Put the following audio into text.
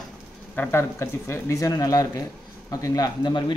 கரெக்டாக இருக்குது கர்ச்சீஃபு, டிசைனும் நல்லாயிருக்கு. ஓகேங்களா? இந்த மாதிரி.